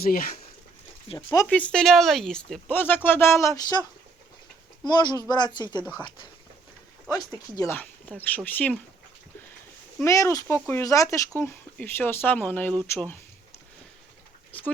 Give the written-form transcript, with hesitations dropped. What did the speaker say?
Я вже попідстеляла, їсти позакладала, все. Можу збиратися йти до хати. Ось такі діла. Так що всім миру, спокою, затишку і всього самого найлучшого.